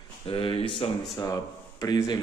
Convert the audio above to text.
Iselin sa prizemlja.